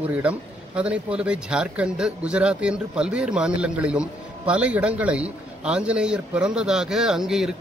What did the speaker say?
ஒரு இடம். அதனைப் போலவே ஜார்க்கண்ட், குஜராத் என்று பல்வேறு மாநிலங்களிலும் பல இடங்களை ஆஞ்சநேயர் பிறந்ததாக அங்கே.